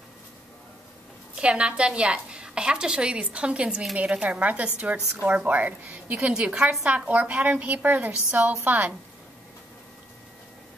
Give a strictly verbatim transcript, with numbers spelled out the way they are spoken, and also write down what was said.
Okay, I'm not done yet. I have to show you these pumpkins we made with our Martha Stewart scoreboard. You can do cardstock or pattern paper. They're so fun.